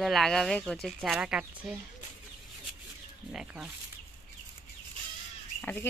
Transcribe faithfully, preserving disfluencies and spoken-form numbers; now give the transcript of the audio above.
লাগাবে, কচুর চারা কাটছে দেখো। আজকে।